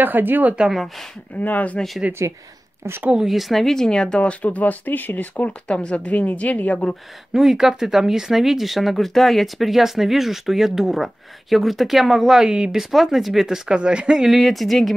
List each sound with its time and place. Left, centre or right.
0.0 s a woman's voice: right
1.3 s speech: left
3.3 s speech: centre
4.2 s speech: left
5.7 s speech: left
7.3 s speech: centre
12.4 s speech: right
12.7 s speech: centre
13.7 s speech: right
14.3 s speech: centre